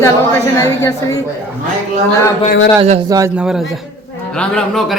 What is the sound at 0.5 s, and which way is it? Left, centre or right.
Speech, centre.